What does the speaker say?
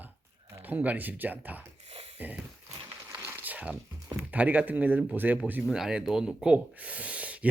통관이 쉽지 않다. 예. 참 다리 같은 거 좀 보세요. 보시면 안에 넣어놓고.